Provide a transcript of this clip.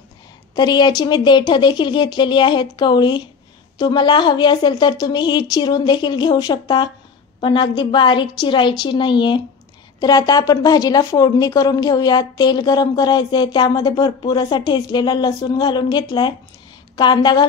तर याची मी देठं देखील घेतलेली आहेत कवळी. तुम्हाला हवी असेल तर तुम्ही ही चिरून देखील घेऊ शकता, पण अगदी बारीक चिरायची नाहीये. तर आता आपण भाजीला फोडणी करून घेऊया. तेल गरम करायचे, त्यामध्ये भरपूर असा ठेचलेला लसूण घालून घेतलाय, कांदा घालून.